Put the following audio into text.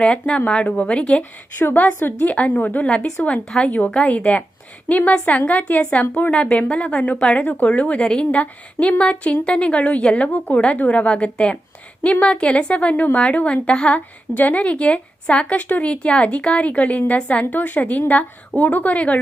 ಪ್ರಯತ್ನ ಮಾಡುವವರಿಗೆ ಶುಭ ಸುದ್ದಿ ಅನ್ನೋದು ಲಭಿಸುವಂತಹ ಯೋಗ ಇದೆ. ನಿಮ್ಮ ಸಂಗಾತಿಯ ಸಂಪೂರ್ಣ ಬೆಂಬಲವನ್ನು ಪಡೆದುಕೊಳ್ಳುವುದರಿಂದ ನಿಮ್ಮ ಚಿಂತನೆಗಳು ಎಲ್ಲವೂ ಕೂಡ ದೂರವಾಗುತ್ತೆ. ನಿಮ್ಮ ಕೆಲಸವನ್ನು ಮಾಡುವಂತಹ ಜನರಿಗೆ ಸಾಕಷ್ಟು ರೀತಿಯ ಅಧಿಕಾರಿಗಳಿಂದ ಸಂತೋಷದಿಂದ ಉಡುಗೊರೆಗಳು.